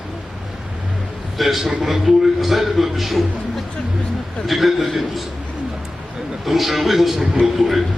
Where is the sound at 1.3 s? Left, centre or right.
Centre.